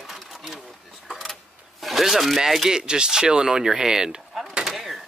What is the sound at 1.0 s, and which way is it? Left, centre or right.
Speech, centre.